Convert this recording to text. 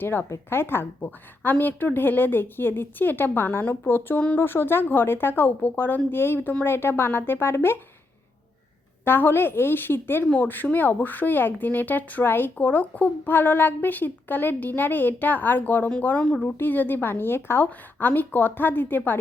অপেক্ষায় থাকবো। আমি একটু ঢেলে দেখিয়ে দিচ্ছি। এটা বানানো প্রচণ্ড সোজা, ঘরে থাকা উপকরণ দিয়েই তোমরা এটা বানাতে পারবে। তাহলে এই শীতের মরশুমে অবশ্যই একদিন এটা ট্রাই করো, খুব ভালো লাগবে। শীতকালের ডিনারে এটা আর গরম গরম রুটি যদি বানিয়ে খাও, আমি কথা দিতে পারি।